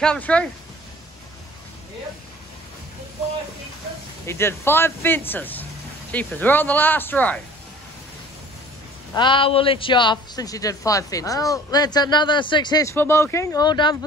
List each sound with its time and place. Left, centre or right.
0.0 s speech: centre
4.3 s a man's voice: centre
9.1 s a man's voice: centre